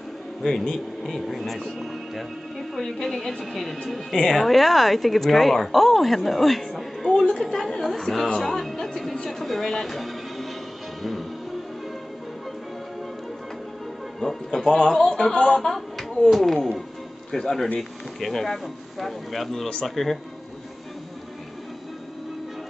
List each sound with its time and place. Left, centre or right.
0.4 s a man's voice: centre
11.0 s music: centre
14.2 s speech: centre
14.7 s a man's voice: centre